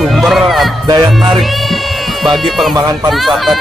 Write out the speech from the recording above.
Sumber daya tarik bagi pengembangan pariwisata.